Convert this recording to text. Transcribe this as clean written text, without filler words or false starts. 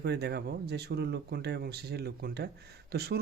করে দেখাবো যে শুরুর লুপ কোনটা এবং শেষের লুপ কোনটা। তো শুরু।